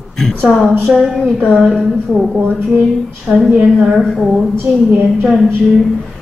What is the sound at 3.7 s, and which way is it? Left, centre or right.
A man's voice, centre.